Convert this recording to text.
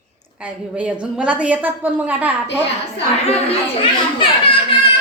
काय घेऊ बाई अजून? मला तर येतात, पण मग आता आठवत.